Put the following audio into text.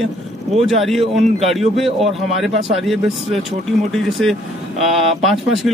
वो जा रही है उन गाड़ियों पे, और हमारे पास आ रही है बस छोटी मोटी जैसे 5-5 किलो।